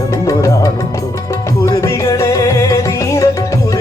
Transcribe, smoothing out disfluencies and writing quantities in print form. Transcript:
എന്നൊരാളുണ്ടോ? കുരുവികളെ.